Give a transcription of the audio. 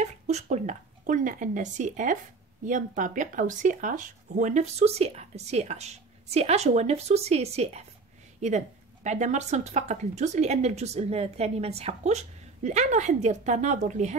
واش قلنا؟ قلنا أن CF ينطبق أو CH هو نفسه CH، CH هو نفسه CF. إذا بعد ما رسمت فقط الجزء لأن الجزء الثاني ما نسحقوش، الآن راح ندير تناظر لهذا.